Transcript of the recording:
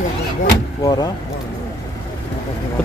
Bor, ha?